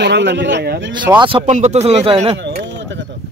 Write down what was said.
1.56 बत्ता चलना चाहिए ना।